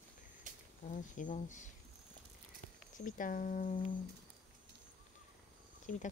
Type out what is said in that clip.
ゴシゴシ。ちびたーん。ちびた。